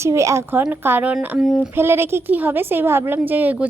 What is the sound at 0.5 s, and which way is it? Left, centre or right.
A woman's voice, right.